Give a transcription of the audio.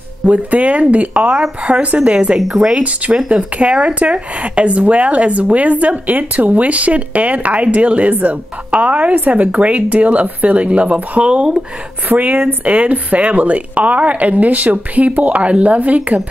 Within the R person, there's a great strength of character as well as wisdom, intuition, and idealism. R's have a great deal of feeling love of home, friends, and family. R initial people are loving,